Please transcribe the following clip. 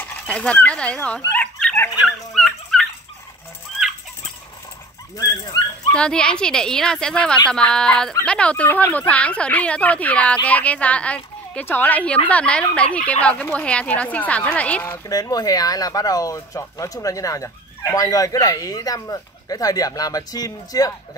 Lại giật mất đấy rồi. Giờ thì anh chị để ý là sẽ rơi vào tầm bắt đầu từ hơn một tháng trở đi nữa thôi thì là cái giá cái chó lại hiếm dần đấy, lúc đấy thì cái vào cái mùa hè thì nó sinh sản rất là ít. Đến mùa hè là bắt đầu nói chung là như nào nhỉ? Mọi người cứ để ý xem cái thời điểm là mà chim chiếc.